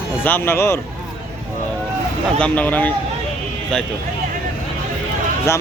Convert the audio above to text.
জামনগর? না, জামনগর আমি যাই তো।